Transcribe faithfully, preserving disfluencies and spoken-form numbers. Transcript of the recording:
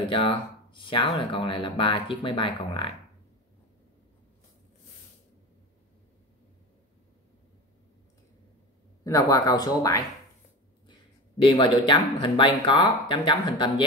Cho sáu là còn lại là ba chiếc máy bay còn lại. Chúng ta qua câu số bảy. Điền vào chỗ chấm, hình bên có chấm chấm hình tam giác.